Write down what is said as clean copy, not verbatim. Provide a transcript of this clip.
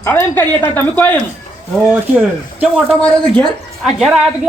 હવે એમ કરીએ તાર તમે કોઈ એમ. ઓકે, કેમ ઓટો માર્યો તો ઘેર? આ ઘેર આયા તો.